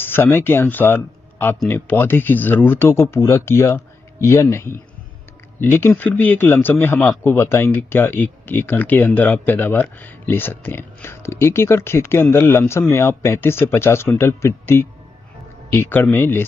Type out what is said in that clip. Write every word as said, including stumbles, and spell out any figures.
समय के अनुसार आपने पौधे की ज़रूरतों को पूरा किया या नहीं। लेकिन फिर भी एक लमसम में हम आपको बताएंगे क्या एक एकड़ के अंदर आप पैदावार ले सकते हैं। तो एक एकड़ खेत के अंदर लमसम में आप पैंतीस से पचास क्विंटल प्रति एकड़ में ले।